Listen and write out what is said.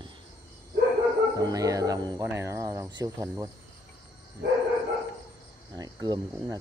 Dòng này là dòng con này nó là dòng siêu thuần luôn. Đấy, cườm cũng là.